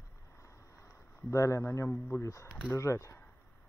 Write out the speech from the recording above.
Далее на нем будет лежать.